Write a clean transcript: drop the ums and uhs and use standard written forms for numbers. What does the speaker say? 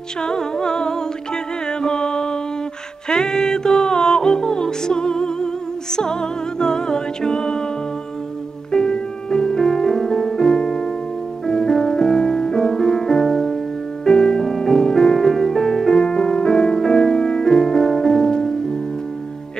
Çal keman, feda olsun sana can.